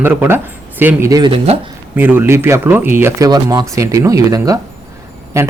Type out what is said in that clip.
అందరూ కూడా సేమ్ ఇదే విధంగా మీరు లీప్ యాప్లో ఈ FAR marks ఏంటిను ఈ విధంగా ఎంటర్.